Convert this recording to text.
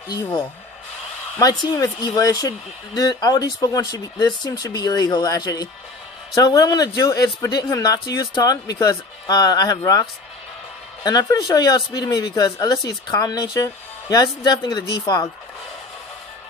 Evil. My team is evil. All these Pokemon should be, this team should be illegal, actually. So what I'm gonna do is predict him not to use Taunt because I have rocks. And I'm pretty sure he outspeeded me because unless he's calm nature. Yeah, he's definitely gonna defog.